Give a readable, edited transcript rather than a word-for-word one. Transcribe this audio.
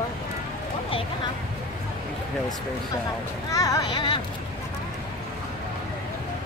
Ủa thiệt á hả? Heel speciaal. À, mẹ nè.